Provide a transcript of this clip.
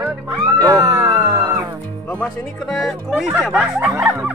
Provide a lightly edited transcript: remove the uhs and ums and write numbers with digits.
Loh, Mas, ini kena kumisnya, Mas.